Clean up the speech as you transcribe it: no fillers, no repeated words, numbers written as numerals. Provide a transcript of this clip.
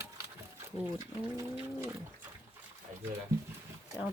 พูน โอ้ ไปเพื่ออะไร จะเอา